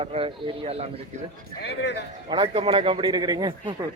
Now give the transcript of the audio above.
Area எல்லாம் இருக்குது. வணக்கம் வணக்கம், எப்படி இருக்கிறீங்க?